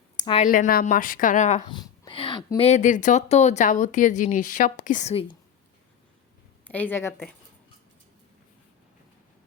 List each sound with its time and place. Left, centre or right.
0.2 s speech: left
6.7 s a woman's voice: centre